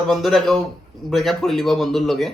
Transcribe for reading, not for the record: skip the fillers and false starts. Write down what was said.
বন্ধুরা কেউ ব্রেকআপ করে লিব বন্ধুর লগে।